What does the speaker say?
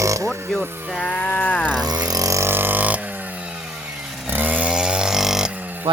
พุธหยุดจ้า